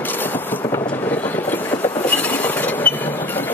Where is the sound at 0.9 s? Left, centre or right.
Left.